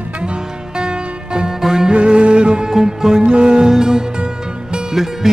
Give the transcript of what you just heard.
Compañero, compañero, les.